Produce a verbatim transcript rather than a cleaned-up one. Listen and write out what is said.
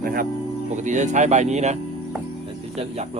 นะครับ ปกติจะใช้ใบนี้นะ แต่ที่จะอยาก